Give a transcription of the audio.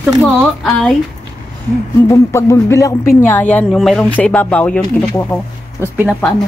Ito po ay pag bumibili akong pinya, yan, yung mayroong sa ibabaw, yun, kinukuha ko. Tapos pinapaano.